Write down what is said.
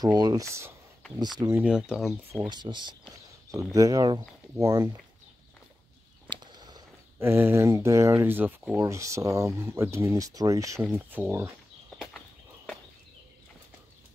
Controls the Slovenian Armed Forces. So they are one, and there is of course administration for.